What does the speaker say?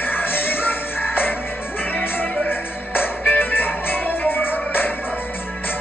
Look back,